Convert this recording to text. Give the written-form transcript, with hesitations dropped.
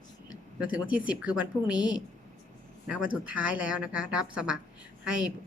จนถึงวันที่ 10 คือวันพรุ่งนี้ นะวันสุดท้ายแล้วนะคะ รับสมัครให้